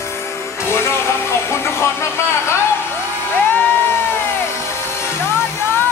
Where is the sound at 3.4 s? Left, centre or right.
Left.